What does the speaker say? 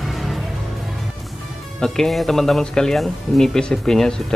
Oke teman-teman sekalian, ini PCB nya sudah